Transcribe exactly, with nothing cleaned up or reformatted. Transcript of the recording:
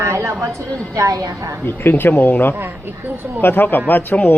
ายเราก็ชื่นใจอะค่ะ อีกครึ่งชั่วโมงเนาะ ค่ะอีกครึ่งชั่วโมง ก็เท่ากับว่าชั่วโมง